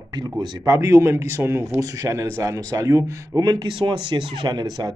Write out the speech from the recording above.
Anpil koze. Pa bliye ou menm ki son nouvo sou chanèl sa, nou salye w. Ou menm ki son ansyen sou chanèl sa.